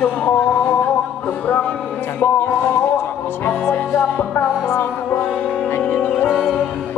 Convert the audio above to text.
ចាំទៀតជាប់មួយឆែក ចាប់ផ្ដើមឡើងវិញ។